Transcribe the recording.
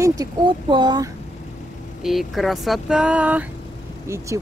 Опа! И красота, и тепло.